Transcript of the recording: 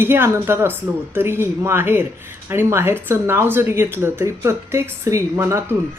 कितीही आनंदात असलो तरीही माहेर आणि माहेरचं नाव जरी घेतलं तरी प्रत्येक स्त्री मनातून.